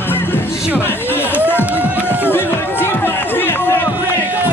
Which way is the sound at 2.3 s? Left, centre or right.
Left.